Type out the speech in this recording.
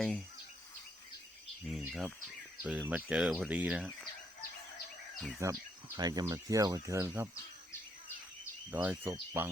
นี่ครับ ตื่นมาเจอพอดีนะฮะ นี่ครับ ใครจะมาเที่ยวก็เชิญครับ ดอยสบปัง